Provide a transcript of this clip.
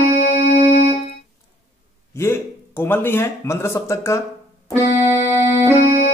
ये कोमल नहीं है मंद्र सप्तक का।